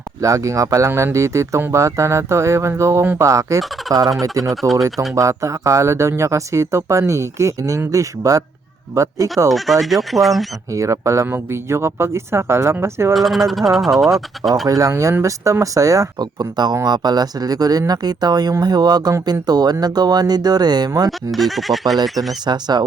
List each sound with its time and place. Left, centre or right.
0.2 s speech: right
9.5 s speech: centre
10.7 s speech: right
13.1 s speech: centre
14.7 s speech: right
21.3 s speech: centre
22.3 s speech: right